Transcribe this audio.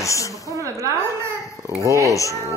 We begonnen met blauw. Roze.